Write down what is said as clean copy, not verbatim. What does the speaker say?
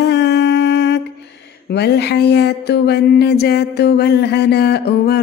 والحياة والنجاة والهناء.